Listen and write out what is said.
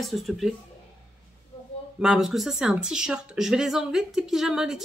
S'il te plaît. Bah, parce que ça, c'est un t-shirt. Je vais les enlever de tes pyjamas, les